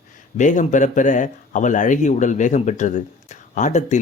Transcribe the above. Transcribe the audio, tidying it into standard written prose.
வேகம் பெற பெற அவள் அழகிய உடல் வேகம் பெற்றது. ஆட்டத்தில்.